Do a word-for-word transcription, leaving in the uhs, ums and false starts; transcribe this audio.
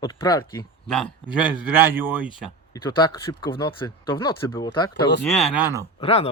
Od pralki. Tak, że zdradził ojca. I to tak szybko w nocy. To w nocy było, tak? To Nie, rano. Rano.